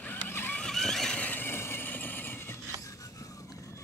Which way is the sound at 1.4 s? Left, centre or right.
Left.